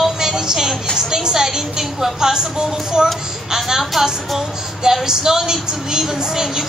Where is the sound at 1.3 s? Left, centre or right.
Centre.